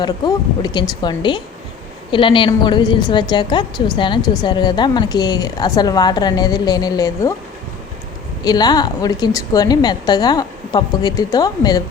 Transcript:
వరకు ఉడికించుకోండి. ఇలా నేను 3 విజిల్స్ వచ్చాక చూసారు కదా, మనకి అసలు వాటర్ అనేది లేనే లేదు. ఇలా ఉడికించుకొని మెత్తగా పప్పు గిత్తితో.